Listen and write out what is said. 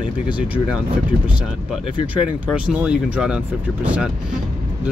Because he drew down 50%. But if you're trading personal, you can draw down 50%.